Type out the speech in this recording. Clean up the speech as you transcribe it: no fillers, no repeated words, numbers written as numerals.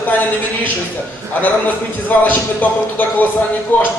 Питання не вирішується, а на сміттєзвалище ми топимо туди колосальні кошти.